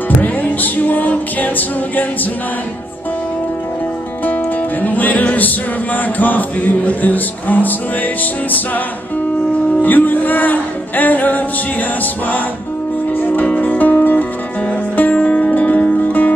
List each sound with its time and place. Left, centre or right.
0.2 s music: left
4.8 s music: left
9.8 s music: left
13.1 s music: left
15.1 s music: left